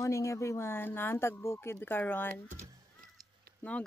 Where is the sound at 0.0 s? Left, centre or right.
Centre.